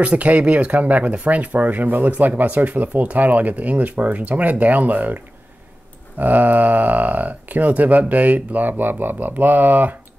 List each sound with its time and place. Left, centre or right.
0.0 s speech: right